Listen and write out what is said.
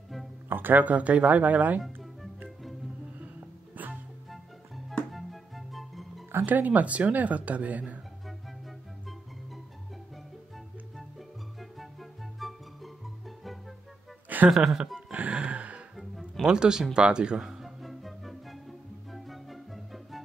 Ok, vai, vai, vai. Anche l'animazione è fatta bene. Molto simpatico.